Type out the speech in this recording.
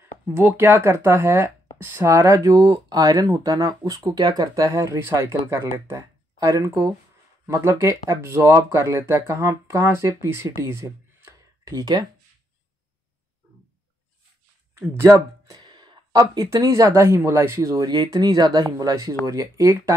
वो क्या करता है, सारा जो आयरन होता है ना उसको क्या करता है, रिसाइकल कर लेता है आयरन को, मतलब कि एब्जॉर्ब कर लेता है। कहाँ कहाँ से, पीसीटी से, ठीक है। जब अब इतनी ज़्यादा हीमोलाइसिस हो रही है, इतनी ज़्यादा हीमोलाइसिस हो रही है, एक।